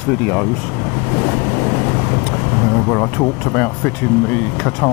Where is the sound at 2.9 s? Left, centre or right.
Left.